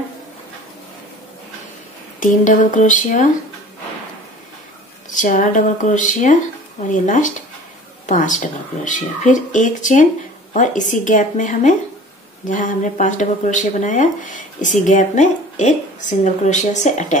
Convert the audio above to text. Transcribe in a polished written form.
3 double crochet, 4 double crochet और ये last 5 double crochet. फिर एक चेन और इसी गैप में हमें, जहां हमने 5 डबल क्रोशिया बनाया, इसी गैप में एक सिंगल क्रोशिया से अटैच।